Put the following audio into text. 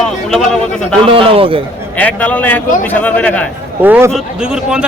উল্টাপাল্টা বলতেছে। উল্টাপাল্টা বকে। এক দালালে এক গরু 20,000 করে খায়। ও। দুই গরু 50।